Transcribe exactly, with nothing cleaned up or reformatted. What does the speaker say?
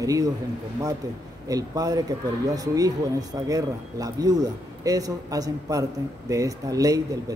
Heridos en combate, el padre que perdió a su hijo en esta guerra, la viuda, esos hacen parte de esta ley del